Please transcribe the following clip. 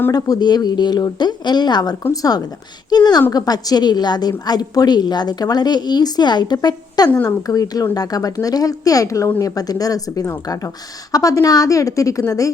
നമ്മുടെ പുതിയ വീഡിയോയിലോട്ട് എല്ലാവർക്കും സ്വാഗതം. ഇന്ന് നമുക്ക് പച്ചരി ഇല്ലാതെയും അരിപ്പൊടി ഇല്ലാതെയൊക്കെ വളരെ ഈസി ആയിട്ട് പെട്ടെന്ന് നമുക്ക് വീട്ടിലുണ്ടാക്കാൻ പറ്റുന്ന ഒരു ഹെൽത്തി ആയിട്ടുള്ള ഉണ്ണിയപ്പത്തിന്റെ റെസിപ്പി നോക്കാം കേട്ടോ. അപ്പോൾ അതിനാദ്യം എടുത്തിരിക്കുന്നത്